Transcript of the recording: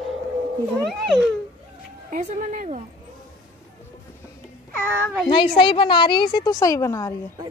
इधर ऐसे बनेगा। नहीं सही बना रही है इसे, तू सही बना रही है।